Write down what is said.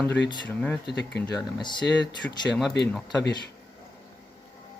Android sürümü, direkt güncellemesi, Türkçe yama 1.1.